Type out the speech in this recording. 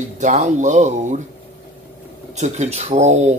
Download to control